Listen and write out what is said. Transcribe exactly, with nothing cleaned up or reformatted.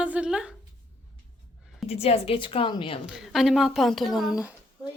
Hazırla. Gideceğiz, geç kalmayalım. Annem al pantolonunu.